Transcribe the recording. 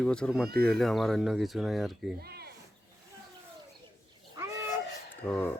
বছর মাটি হইলে আমার অন্য কিছু নাই আর কি। তো।